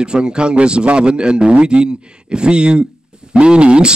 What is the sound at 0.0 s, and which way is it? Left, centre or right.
Speech, right.